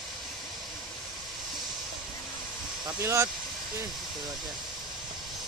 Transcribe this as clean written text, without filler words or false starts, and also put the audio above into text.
Pak Pilot, pilotnya.